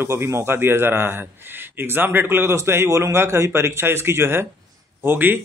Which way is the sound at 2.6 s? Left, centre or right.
Right.